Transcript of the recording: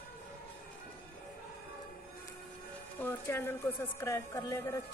और चैनल को सब्सक्राइब कर ले अगर।